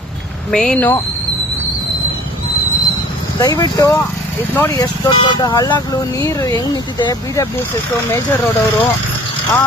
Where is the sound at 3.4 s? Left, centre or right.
Centre.